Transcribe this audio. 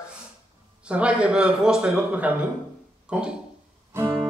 Ik zal gelijk even voorspelen wat we gaan doen. Komt-ie?